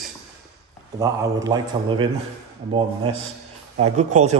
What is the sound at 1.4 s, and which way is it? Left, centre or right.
Speech, centre.